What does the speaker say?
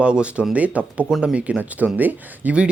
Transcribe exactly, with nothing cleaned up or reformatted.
బాగా వస్తుంది, తప్పకుండా మీకు నచ్చుతుంది ఈ వీడియో.